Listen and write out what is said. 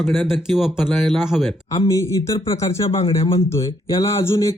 बांगड्या नक्की वापरायला हव्यात. आम्ही इतर प्रकारच्या बांगड्या म्हणतोय. याला अजून एक.